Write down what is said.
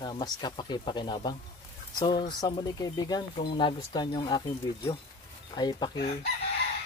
Mas kapaki-pakinabang. So sa muli kaibigan, kung nagustuhan niyo ang aking video ay paki